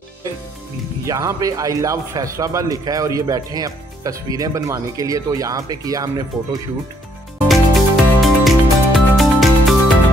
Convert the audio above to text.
यहाँ पे I love Faisalabad लिखा है और ये बैठे हैं तस्वीरें बनवाने के लिए, तो यहाँ पे किया हमने फ़ोटो शूट।